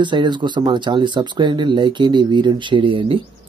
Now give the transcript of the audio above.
Ideas కోసం మన ఛానల్ని సబ్స్క్రైబ్ చేయండి, లైక్ చేయండి, వీడియోని షేర్ చేయండి.